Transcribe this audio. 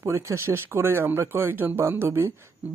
পরীক্ষা শেষ করেই আমরা কয়েকজন বান্ধবী।